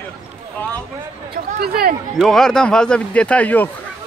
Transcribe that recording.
Çok güzel. Yukarıdan fazla bir detay yok.